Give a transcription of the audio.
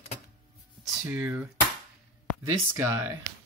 to this guy.